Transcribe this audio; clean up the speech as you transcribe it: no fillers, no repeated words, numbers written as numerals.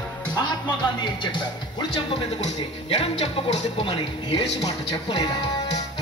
మహాత్మా గాంధీ ఏం చెప్పారు? కుడి చెంప మీద కొడితే ఎడం చెంప కూడా తిప్పమని యేసు మాట చెప్పలేదా?